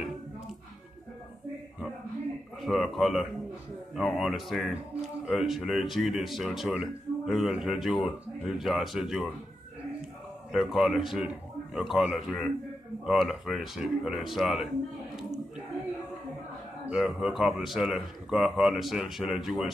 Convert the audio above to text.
Color, I don't understand. Actually, Jesus so to the Jew, the Jew, the color, the color, all the face, the solid. The couple seller, God call the sell, the Jew.